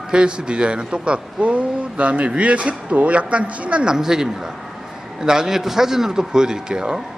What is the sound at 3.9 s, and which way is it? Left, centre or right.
A man's voice, centre.